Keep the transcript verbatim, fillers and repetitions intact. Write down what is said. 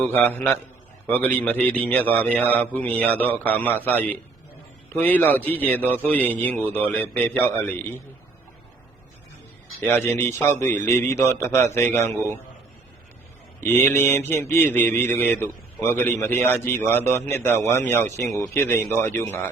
အခါ၌ ဝက္ကလိမထေရ်သည် မြတ်စွာဘုရားအား ဖူးမြင်ရသောအခါမှစ၍ ထိုလောက်ကြီးကျယ်သော စိုးရိမ်ခြင်းကိုသော်လည်း ပယ်ဖျောက်အပ်လေ၏။ ဘုရားရှင်သည် ခြောက်သွေ့လေပြီးသော တစ်ဖက်ဆယ်ကံကို ရေလျင်ဖြင့် ပြည့်စေပြီးသကဲ့သို့ ဝက္ကလိမထေရ်အား ကြီးစွာသော နှစ်သက်ဝမ်းမြောက်ခြင်းကို ဖြစ်စေသောအကျိုးငှာ။